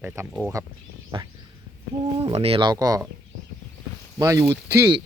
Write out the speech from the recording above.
ไปทำโอครับไป วันนี้เราก็ มาอยู่ที่